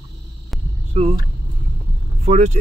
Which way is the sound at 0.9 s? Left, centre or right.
Right.